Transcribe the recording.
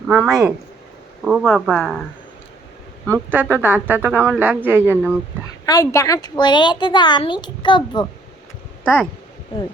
মামায়ের? ও বাবা, মুখটা তো দাঁতটা তো কেমন লাগছে, ওই জন্য মুখটা। আর দাঁত পড়ে গেছে তো আমি কি করবো? তাই? হুম।